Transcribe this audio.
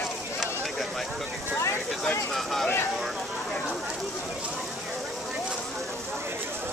I think I might cook it quicker because that's not hot anymore.